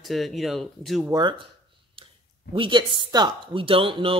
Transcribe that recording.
To, you know, do work. We get stuck. We don't know.